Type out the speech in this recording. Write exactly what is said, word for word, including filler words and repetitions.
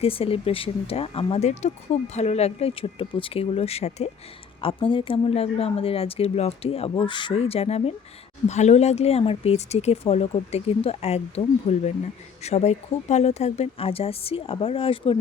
সেলিব্রেশনটা আমাদের তো খুব ভালো লাগলো এই ছোট্ট পুচকেগুলোর সাথে। আপনাদের কেমন লাগলো আমাদের আজকের ব্লগটি অবশ্যই জানাবেন। ভালো লাগলে আমার পেজটিকে ফলো করতে কিন্তু একদম ভুলবেন না। সবাই খুব ভালো থাকবেন। আজ আসছি, আবারও আসবো।